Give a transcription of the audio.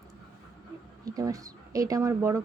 এটা আমার বড়।